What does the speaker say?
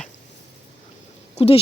Куди ж?